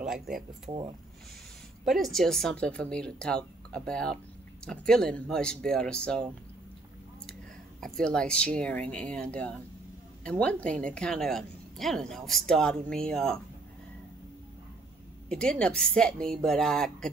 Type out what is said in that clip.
Like that before. But it's just something for me to talk about. I'm feeling much better, so I feel like sharing. And one thing that kind of, I don't know, startled me, it didn't upset me, but I could